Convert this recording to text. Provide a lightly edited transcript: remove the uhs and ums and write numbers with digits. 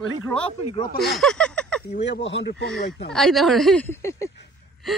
Well, he grew up. He grew up a lot. He weigh about 100 pounds right now. I know, right?